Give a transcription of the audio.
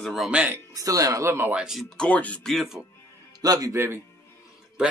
A romantic. Still am. I love my wife. She's gorgeous, beautiful. Love you, baby. But